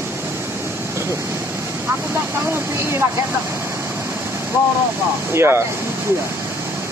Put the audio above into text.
Aku tak tahu piye lagi tak loro kok. Iya. Siji ya.